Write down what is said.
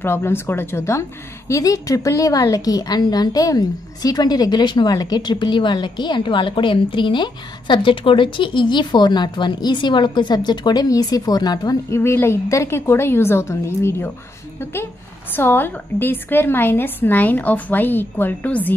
Problems కూడా చూద్దాం. ఇది ట్రిపుల్ ఈ వాళ్ళకి అండ్ అంటే C20 regulation వాళ్ళకి, ట్రిపుల్ ఈ వాళ్ళకి అంటే వాళ్ళకి కూడా M3నే సబ్జెక్ట్ కోడ్ వచ్చి EE401, EC వాళ్ళకి subject code EC401. వీళ్ళ ఇద్దరికి కూడా యూజ్ అవుతుంది ఈ video. Okay, solve d square minus 9 of y equal to 0.